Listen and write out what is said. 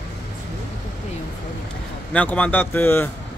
Ne-am comandat.